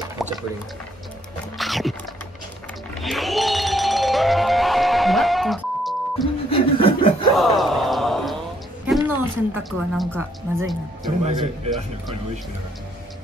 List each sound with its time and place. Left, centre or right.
0.2 s liquid: centre
1.6 s speech: centre
2.9 s music: centre
6.5 s chuckle: centre
7.3 s a sound: centre
9.6 s speech: centre
11.2 s a man's voice: centre